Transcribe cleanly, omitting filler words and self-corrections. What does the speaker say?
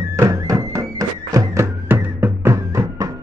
(no speech)